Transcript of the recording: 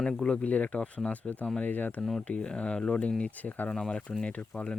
অনেকগুলো বিলের একটা অপশন আসবে। তো আমার এই জায়গাতে নোট লোডিং নিচ্ছে, কারণ আমার একটু নেটের প্রবলেম।